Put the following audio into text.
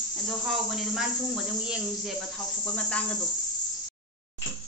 ꯑꯗꯣ ꯍꯥꯎꯕꯅꯦ꯫ ꯑꯗꯣ ꯃꯥꯅ ꯊꯣꯡꯕꯁꯦ ꯑꯃꯨꯛ ꯌꯦꯡꯉꯨꯁꯦꯕ, ꯊꯥꯎ ꯊꯣꯛꯄꯩ ꯃꯇꯥꯡꯒꯗꯣ꯫